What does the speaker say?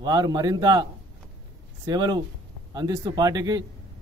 వారు మరింత సేవలు అందిస్తూ పార్టీకి.